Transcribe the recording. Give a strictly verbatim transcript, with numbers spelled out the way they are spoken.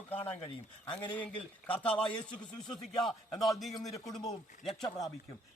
കാണാൻ കഴിയും. അങ്ങനെയെങ്കിൽ കർത്താവായ യേശു ക്രിസ്തു വിശ്വസിക്കുക, എന്നാൽ നീയും നിന്റെ കുടുംബവും രക്ഷ പ്രാപിക്കും.